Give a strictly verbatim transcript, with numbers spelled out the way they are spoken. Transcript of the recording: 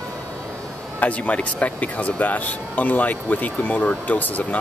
As you might expect because of that, unlike with equimolar doses of